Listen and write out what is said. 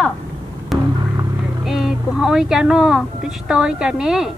Ê, của họ đi cha nó, tôi chỉ tôi cha nè.